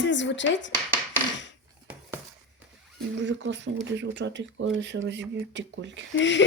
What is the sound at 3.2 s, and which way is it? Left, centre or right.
Speech, right.